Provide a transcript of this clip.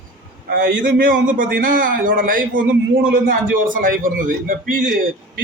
இதுவுமே வந்து பார்த்தீங்கன்னா இதோட லைஃப் வந்து 3லேருந்து 5 வருஷம் லைஃப் இருந்தது. இந்த.